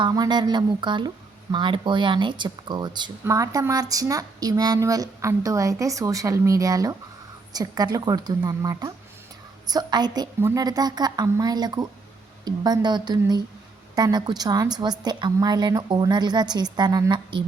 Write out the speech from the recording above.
కామనర్ల ముఖాలు మాడిపోయానే చెప్పుకోవచ్చు. మాట మార్చిన ఇమాన్యువల్ అంటూ అయితే సోషల్ మీడియాలో చక్కర్లు కొడుతుందన్నమాట. సో అయితే మొన్నటిదాకా అమ్మాయిలకు ఇబ్బంది అవుతుంది, తనకు ఛాన్స్ వస్తే అమ్మాయిలను ఓనర్లుగా చేస్తానన్న.